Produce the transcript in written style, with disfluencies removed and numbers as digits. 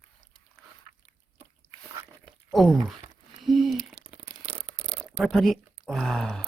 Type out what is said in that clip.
어우, 빨판이, 와.